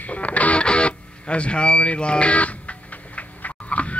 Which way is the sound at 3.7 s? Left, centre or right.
Left.